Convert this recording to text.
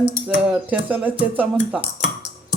ठेचाला चेचा म्हणतात.